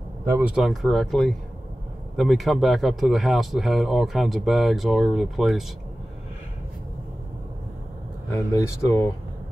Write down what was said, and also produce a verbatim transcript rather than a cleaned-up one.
That was done correctly. Then we come back up to the house that had all kinds of bags all over the place, and they still